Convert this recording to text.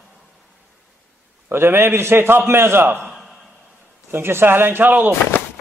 Ödəməyə bir şey tapmayacaq. Çünki səhlənkar olub.